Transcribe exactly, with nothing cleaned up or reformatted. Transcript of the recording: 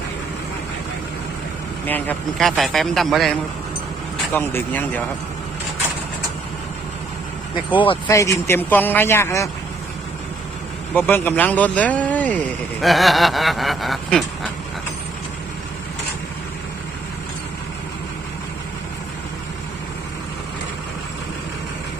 แม่นครับมันค่าสายไฟมันดำบ่ได้นะครับ ต้องดึงอย่างเดียวครับ แม่โคก็ใส่ดินเต็มกองอายะแล้ว บ่เบิ่งกำลังรถเลย